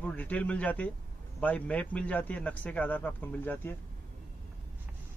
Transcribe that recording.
पूरी डिटेल मिल जाती है, बाई मैप मिल जाती है, नक्शे के आधार पर आपको मिल जाती है।